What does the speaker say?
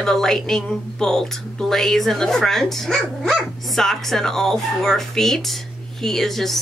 A lightning bolt blaze in the front, socks on all 4 feet. He is just